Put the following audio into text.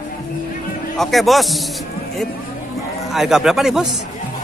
Oke bos, ini harga berapa nih bos?